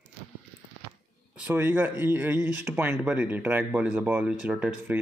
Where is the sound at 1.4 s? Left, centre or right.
Right.